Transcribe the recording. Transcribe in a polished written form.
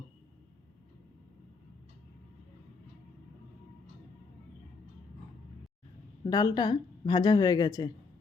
ডালটা ভাজা হয়ে গেছে।